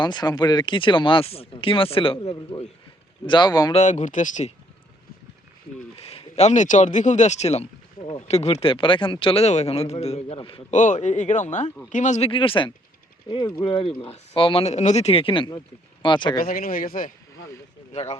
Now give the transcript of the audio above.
বাঞ্ছারামপুরের কি ছিল মাছ? কি মাছ ছিল? যাবো, আমরা ঘুরতে আসছি। আপনি চরদি খুলতে আসছিলাম একটু ঘুরতে, পরে এখন চলে যাবো এখন। ও, এই গ্রাম না? কি মাছ বিক্রি করছেন? ও, মানে নদী থেকে কিনেন? ও আচ্ছা। বেচা কিনি হয়ে গেছে। যাক।